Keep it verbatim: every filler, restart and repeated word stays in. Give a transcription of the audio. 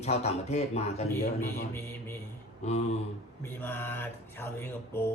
ชาวต่างประเทศมากันเยอะนะ มี พ่อ มีมี อืม มีมาชาวสิงคโปร์